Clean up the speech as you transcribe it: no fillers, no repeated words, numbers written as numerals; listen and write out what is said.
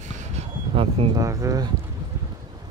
Атындагы.